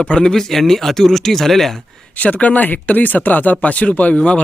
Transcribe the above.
फडणवीस यांनी अतिवृष्टी झालेल्या शेतकऱ्यांना हेक्टरी 17,500 रुपये विमा.